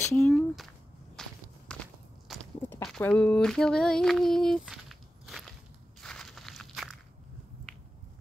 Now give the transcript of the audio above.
With the Backroad Hillbillies.